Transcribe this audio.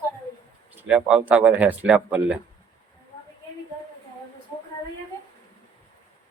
Slab આવતા વર્ષે slab પર લે. કેવી ગરમી થાય, છોકરા રહ્યા.